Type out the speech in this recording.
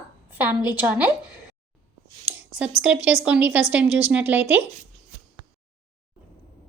Family channel. Subscribe చేసుకోండి first time చూసినట్లయితే.